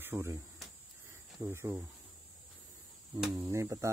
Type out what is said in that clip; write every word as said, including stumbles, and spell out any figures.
Su ri. Su su. Hmm, ini peta.